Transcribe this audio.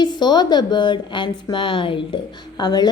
Saw the bird and smiled. അവൾ